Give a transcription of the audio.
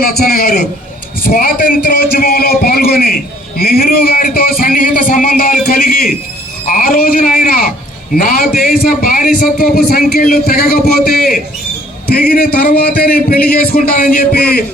లచ్చన్న గారు స్వాతంత్రోద్యమంలో పాల్గొని నెహ్రూ గారితో సన్నిహిత సంబంధాలు కలిగి ఆ రోజున ఆయన నా దేశ బానిసత్వపు సంఖ్యలు తెగకపోతే తెగిన తర్వాతే నేను పెళ్లి చేసుకుంటానని చెప్పి.